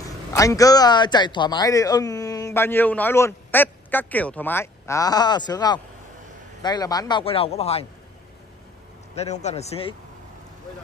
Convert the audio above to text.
Anh cứ chạy thoải mái đi, ưng bao nhiêu nói luôn, test các kiểu thoải mái. Đó, sướng không? Đây là bán bao quay đầu có bảo hành. Nên không cần phải suy nghĩ.